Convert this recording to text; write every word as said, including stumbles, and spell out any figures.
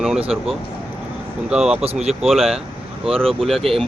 Sonawane sir को। उनका वापस मुझे कॉल आया और बोला कि।